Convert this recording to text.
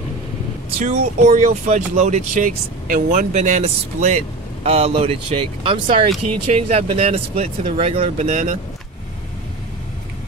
2 Oreo fudge loaded shakes and 1 banana split loaded shake. I'm sorry, can you change that banana split to the regular banana?